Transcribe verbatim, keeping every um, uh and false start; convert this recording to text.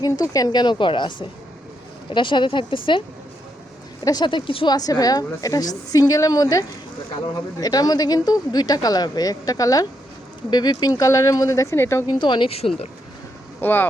কিন্তু ক্যান ক্যানও করা আছে। এটার সাথে থাকতেছে, এটার সাথে কিছু আছে ভাইয়া? এটা সিঙ্গেলের মধ্যে। কালার হবে। এটার মধ্যে কিন্তু দুইটা কালার হবে। একটা colour baby pink কালারের মধ্যে দেখেন, এটাও কিন্তু অনেক সুন্দর। ওয়াও।